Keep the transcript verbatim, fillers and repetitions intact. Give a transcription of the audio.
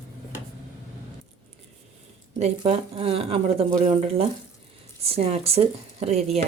ഇതിപ്പോൾ അമൃതം പൊടി കൊണ്ടുള്ള സ്നാക്സ് റെഡിയായി.